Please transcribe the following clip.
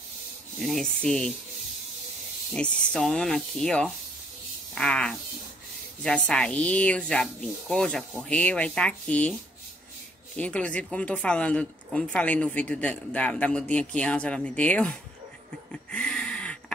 Nesse sono aqui, ó. Ah, já saiu, já brincou, já correu, aí tá aqui. Que, inclusive, como tô falando, como falei no vídeo da mudinha que a Ângela me deu.